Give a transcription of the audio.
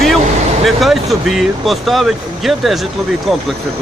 Нехай собі поставить, є де житлові комплекси.